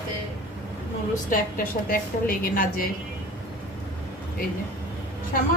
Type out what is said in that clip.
নুডলসটা একটার সাথে একটা লেগে না যায়। এই যে।